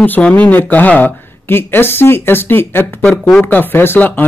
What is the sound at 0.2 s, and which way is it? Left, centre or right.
A woman's voice, left.